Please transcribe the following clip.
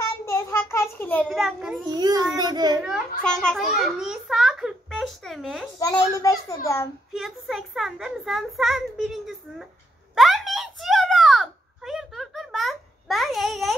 Sen kaç kilo dedin? Bir dakika, 100 dedi. Sen kaç Hayır, dedin? Nisa 45 demiş. Ben 55 dedim. Fiyatı 80 değil mi? Sen birincisin. Ben mi içiyorum? Hayır, dur dur, ben.